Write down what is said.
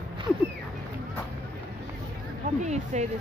How can you say this?